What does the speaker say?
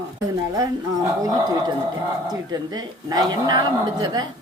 அதனால நான் போய் தூக்கிட்டு வந்துட்டேன். தூக்கிட்டு வந்து நான் என்னால் முடிஞ்சதை.